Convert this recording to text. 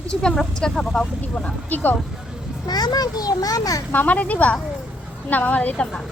চুপি আমরা ফুচকা খাবো, কাউকে দিব না। কি কও? মামা দিয়ে মামা। মামারে দিবা? না, মামারে দিতাম না।